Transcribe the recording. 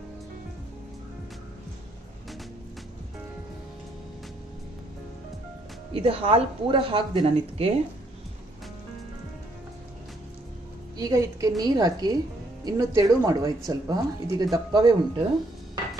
ಇದು ಹಾಲು ಪೂರ ಹಾಕಿದೆ ನಾನು ಇದಕ್ಕೆ. ಈಗ ಇದಕ್ಕೆ ನೀರು ಹಾಕಿ ಇನ್ನೂ ತೆಳು ಮಾಡುವ ಇದು ಸ್ವಲ್ಪ. ಇದೀಗ ದಪ್ಪವೇ ಉಂಟು.